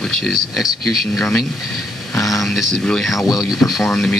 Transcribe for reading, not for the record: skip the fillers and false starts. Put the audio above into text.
Which is execution drumming. This is really how well you perform the music.